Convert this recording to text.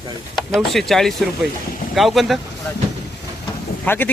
940 रुपये. गाव कोणतं? हा किती?